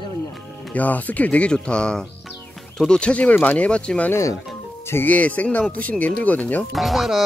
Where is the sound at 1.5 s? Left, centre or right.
Centre.